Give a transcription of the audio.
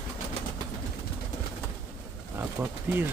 А папір.